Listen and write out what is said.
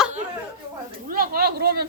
올라가 그러면.